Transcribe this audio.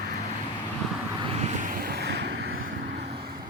(no speech)